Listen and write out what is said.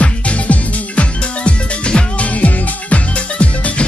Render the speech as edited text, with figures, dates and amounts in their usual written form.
Take it on down for me.